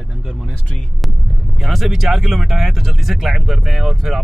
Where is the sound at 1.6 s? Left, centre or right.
Centre.